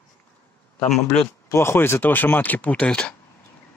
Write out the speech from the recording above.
Там облет плохой из-за того, что матки путают.